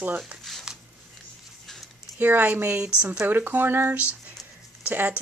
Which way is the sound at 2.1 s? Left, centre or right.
Right.